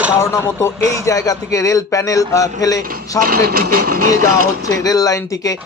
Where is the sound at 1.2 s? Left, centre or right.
Left.